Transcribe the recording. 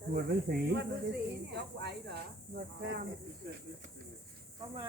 หนวดฤาษี หนวดฤาษียกไหวเหรอ หนวดพราหมณ์ ประมาณ